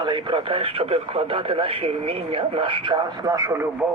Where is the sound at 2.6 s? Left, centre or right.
Right.